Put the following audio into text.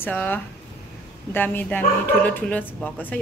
छ, दामी दामी ठुलो ठुलो भएको छ।